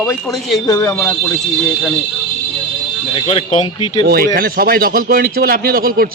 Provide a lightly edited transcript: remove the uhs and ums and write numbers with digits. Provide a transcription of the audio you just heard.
সবাই করেছে, এইভাবে আমরা করেছি যে এখানে একেবারে কংক্রিটের। ও, এখানে সবাই দখল করে নিচ্ছে বলে আপনিও দখল করছেন।